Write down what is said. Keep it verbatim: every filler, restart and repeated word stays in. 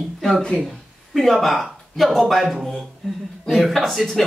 Okay. Me nua baa, yɛnkɔ Bible mu na yɛhwɛ asetena.